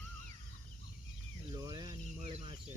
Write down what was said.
लोळ्या आणि मळे मासे.